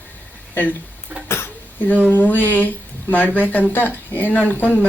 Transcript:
ಎಲ್ರು ಇದು ಮೂವಿ ಮಾಡಬೇಕಂತ ಏನು ಅನ್ಕೊಂಡು.